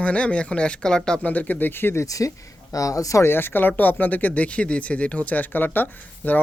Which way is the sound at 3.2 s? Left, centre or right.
Left.